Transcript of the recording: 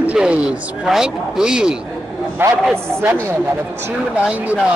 Jays, Frank B. Marcus Semien out of 299.